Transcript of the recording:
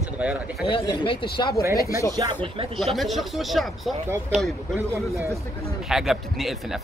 تغيرها، دي حاجة هي لحماية الشعب ولحمايه فهي لحماية الشخص. الشعب ولحمايه الشخص. وحماية الشخص والشعب، صح؟ طيب قول له. حاجة بتتنقل في.